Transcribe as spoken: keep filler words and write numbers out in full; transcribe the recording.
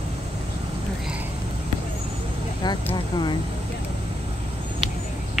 Okay. Backpack on.